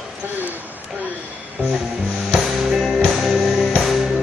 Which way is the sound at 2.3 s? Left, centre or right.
Centre.